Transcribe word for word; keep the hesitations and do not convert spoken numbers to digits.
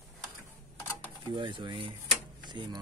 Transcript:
ပြီးသွားပြီဆိုရင်ဆေးမော